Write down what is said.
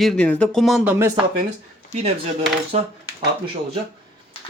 Girdiğinizde kumanda mesafeniz bir nebze de olsa artmış olacak.